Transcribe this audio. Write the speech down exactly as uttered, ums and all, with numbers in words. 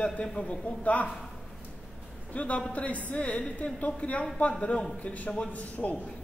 Der tempo eu vou contar que o W três C ele tentou criar um padrão que ele chamou de SOAP.